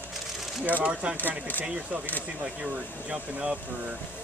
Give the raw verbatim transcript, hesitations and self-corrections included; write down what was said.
You have a hard time trying to contain yourself? You didn't seem like you were jumping up or.